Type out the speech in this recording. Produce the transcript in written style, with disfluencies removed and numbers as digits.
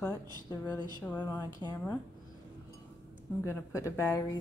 Much to really show it on camera. I'm gonna put the batteries.